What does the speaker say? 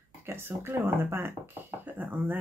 Get some glue on the back, put that on there.